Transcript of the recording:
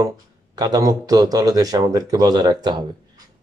কাদামুক্ত তলদেশ আমাদেরকে বজায় রাখতে হবে।